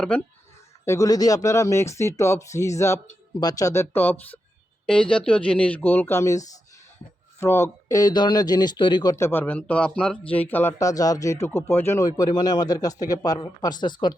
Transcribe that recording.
পারবেন। এগুলি দিয়ে আপনারা মেক্সি, টপস, হিজাব, বাচ্চাদের টপস, এই জাতীয় জিনিস, গোল কামিজ, ফ্রক, এই ধরনের জিনিস তৈরি করতে পারবেন। তো আপনার যেই কালারটা যার যেটুকু প্রয়োজন ওই পরিমাণে আমাদের কাছ থেকে পারচেস করতে।